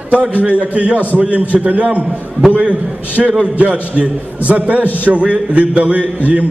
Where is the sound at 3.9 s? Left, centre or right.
Right.